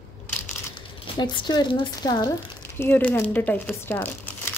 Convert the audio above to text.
Next വരുന്ന star ഈ ഒരു രണ്ട് ടൈപ്പ് സ്റ്റാർ.